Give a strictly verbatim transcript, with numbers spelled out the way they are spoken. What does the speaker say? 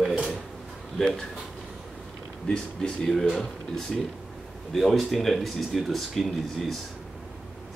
That this, this area, you see, they always think that this is due to skin disease.